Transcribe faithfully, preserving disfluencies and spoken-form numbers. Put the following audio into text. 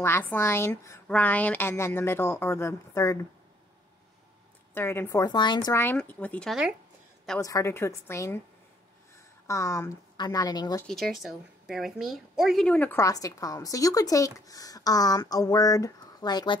Last line rhyme, and then the middle or the third, third and fourth lines rhyme with each other. That was harder to explain. Um, I'm not an English teacher, so bear with me. Or you can do an acrostic poem. So you could take um, a word, like let's